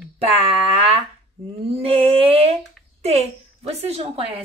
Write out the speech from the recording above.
Vocês não conhecem?